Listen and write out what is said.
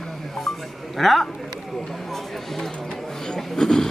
Voilà.